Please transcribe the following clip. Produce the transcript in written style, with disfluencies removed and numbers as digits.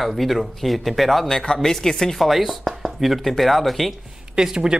O vidro aqui temperado, né? Acabei esquecendo de falar isso. Vidro temperado aqui. Esse tipo de